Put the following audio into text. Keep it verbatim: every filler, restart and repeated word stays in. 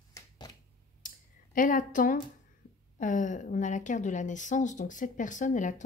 Elle attend, euh, on a la carte de la naissance, donc cette personne, elle attend.